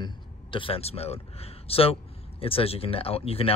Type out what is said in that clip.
Defense mode. So it says you can now